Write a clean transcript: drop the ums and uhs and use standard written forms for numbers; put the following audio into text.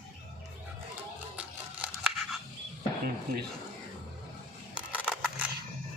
Yes.